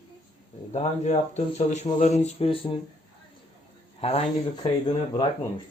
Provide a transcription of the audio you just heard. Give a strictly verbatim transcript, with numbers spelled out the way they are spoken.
Daha önce yaptığım çalışmaların hiçbirisinin herhangi bir kaydını bırakmamıştım.